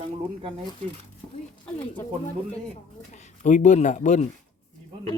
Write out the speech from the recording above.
ลังลุ้นกันนะ FC ทุกคนลุ้นเลข อุ้ยเบิ้ลอะเบิ้ล มีเบิ้ล